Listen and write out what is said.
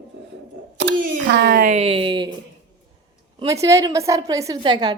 Hi. ഉമ്മച്ചി വരുമ്പോ surprise എടുത്തേക്കാം.